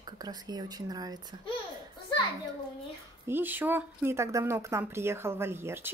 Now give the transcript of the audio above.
Как раз ей очень нравится. Сзади Луни. И еще не так давно к нам приехал вольерчик.